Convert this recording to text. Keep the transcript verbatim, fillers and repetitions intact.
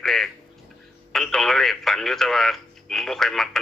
เลข มันตรงกับเลขฝันอยู่แต่ว่าผมบ่ค่อยมักปาน